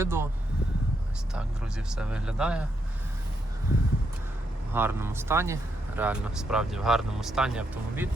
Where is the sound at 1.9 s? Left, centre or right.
Centre.